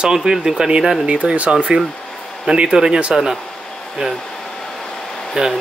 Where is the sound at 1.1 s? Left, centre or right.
Right.